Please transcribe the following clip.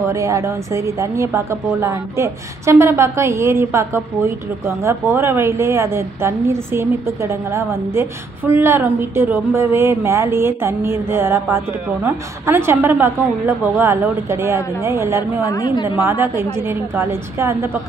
ஒரே இடம். சரி தண்ணியை பார்க்க போகலான்ட்டு செம்பரம்பாக்கம் ஏரி பார்க்க போயிட்டுருக்கோங்க. போகிற வழியிலே அது தண்ணீர் சேமிப்பு கிடங்கெல்லாம் வந்து ஃபுல்லாக ரொம்பிட்டு ரொம்பவே மேலேயே தண்ணீர் இருந்தது. அதெல்லாம் பார்த்துட்டு போனோம். ஆனால் செம்பரம்பாக்கம் உள்ளே போக அலௌடு கிடையாதுங்க. எல்லாருமே வந்து இந்த மாதா இன்ஜினியரிங் காலேஜுக்கு அந்த பக்கம்.